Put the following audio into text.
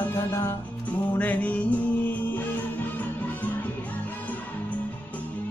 たな胸に。